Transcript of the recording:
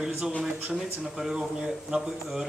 Реалізованої пшениці на переробні на